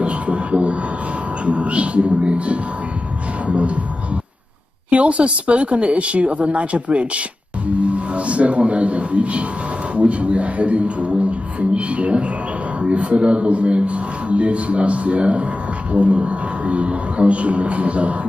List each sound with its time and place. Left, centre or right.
0.0 s a man's voice: right